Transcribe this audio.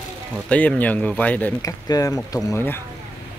Rồi tí em nhờ người vay để em cắt một thùng nữa nha.